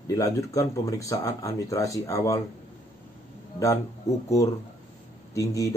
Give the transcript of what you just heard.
Dilanjutkan pemeriksaan administrasi awal dan ukur tinggi.